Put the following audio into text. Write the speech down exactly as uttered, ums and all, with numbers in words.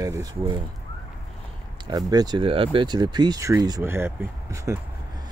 That as well. I bet you the, I bet you the peach trees were happy.